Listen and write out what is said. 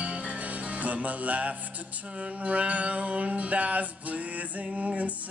But my laughter turned round, eyes blazing and